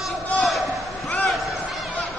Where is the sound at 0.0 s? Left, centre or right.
Centre.